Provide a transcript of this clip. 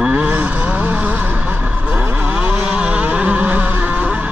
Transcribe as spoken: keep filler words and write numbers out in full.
(no speech)